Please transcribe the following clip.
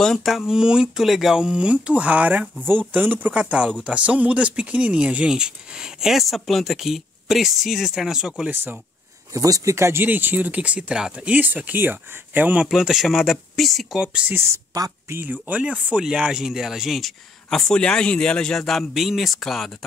Planta muito legal, muito rara, voltando pro catálogo, tá? São mudas pequenininhas, gente. Essa planta aqui precisa estar na sua coleção. Eu vou explicar direitinho do que se trata. Isso aqui, ó, é uma planta chamada Psychopsis papilio. Olha a folhagem dela, gente. A folhagem dela já dá bem mesclada, tá?